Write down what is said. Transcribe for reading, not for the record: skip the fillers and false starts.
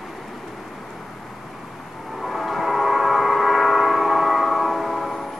(no speech)